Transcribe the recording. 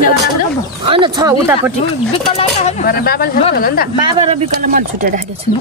होइन छ उतापट्टि। बाबा र विकल मन छुटेर राखेको छु।